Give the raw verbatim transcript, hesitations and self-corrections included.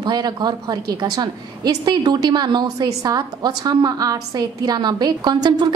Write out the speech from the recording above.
भएर घर फर्किएका छन्। यस्तै डोटीमा नौ सय सात, अछाममा आठ सय तिरानब्बे, कञ्चनपुर।